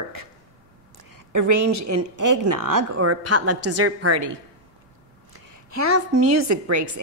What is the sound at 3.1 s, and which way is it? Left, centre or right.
A woman's voice, right.